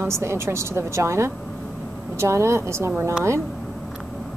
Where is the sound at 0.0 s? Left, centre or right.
Right.